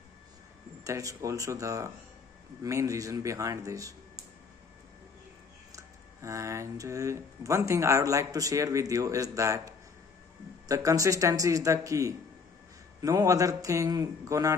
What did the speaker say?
That's also the main reason behind this. And one thing I would like to share with you is that the consistency is the key. No other thing gonna